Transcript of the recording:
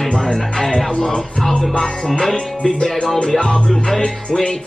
Burn the ass off. Talking about some money, big bag on me, all blue honey. We ain't.